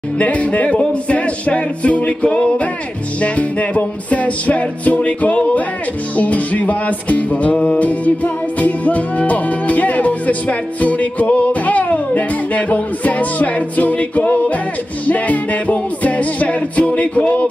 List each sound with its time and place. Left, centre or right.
0.2 s music: left